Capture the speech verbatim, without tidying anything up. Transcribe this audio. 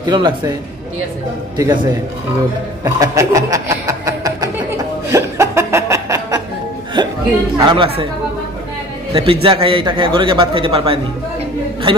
কিরম লাগছে? ঠিক আছে, ঠিক আছে, গুড। আরাম লাগছে। পিৎজা খাই, এটা খাই ঘরে গিয়ে ভাত খাইতে পারবানি? খাইবা।